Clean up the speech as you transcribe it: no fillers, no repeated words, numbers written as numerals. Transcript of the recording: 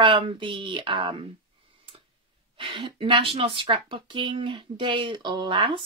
From the National Scrapbooking Day last.